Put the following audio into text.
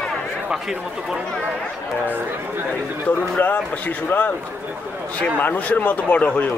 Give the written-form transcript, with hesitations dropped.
পাখির মতো বড়। তরুণরা, শিশুরা সে মানুষের মতো বড় হয়ে।